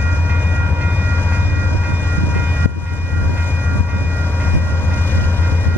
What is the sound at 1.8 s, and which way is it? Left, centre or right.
Train, left.